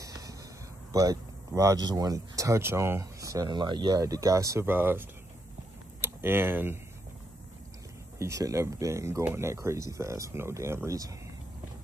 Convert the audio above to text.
But I just want to touch on saying, like, yeah, the guy survived, and he shouldn't have been going that crazy fast for no damn reason.